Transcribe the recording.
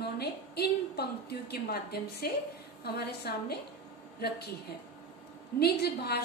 उन्होंने इन पंक्तियों के माध्यम से हमारे सामने रखी है। निज।